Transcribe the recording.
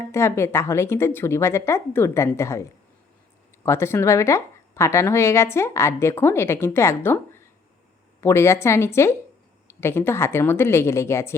রাখতে হবে, তাহলে কিন্তু ঝুরি ভাজাটা দুর্দান্ত হবে। কত সুন্দরভাবে এটা ফাটানো হয়ে গেছে। আর দেখুন, এটা কিন্তু একদম পড়ে যাচ্ছে না নিচেই, এটা কিন্তু হাতের মধ্যে লেগে লেগে আছে।